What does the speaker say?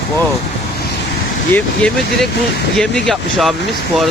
Wow. Yemi direkt bu yemlik yapmış abimiz bu arada.